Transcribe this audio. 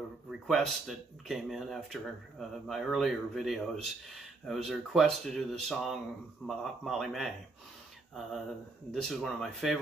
Request that came in after my earlier videos. It was a request to do the song Molly May. This is one of my favorite.